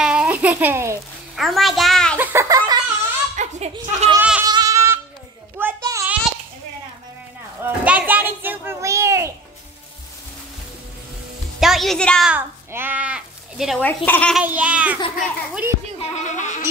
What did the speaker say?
Hey. Oh my gosh. What the heck? What the heck? I ran out. That sounded super weird. Don't use it all. Yeah. Did it work? Yeah. What do you do?